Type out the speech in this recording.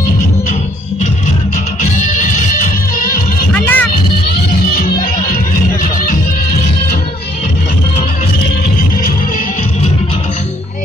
అన్నా.